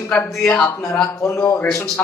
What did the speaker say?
Card দিয়ে আপনারা কোনো রেশন।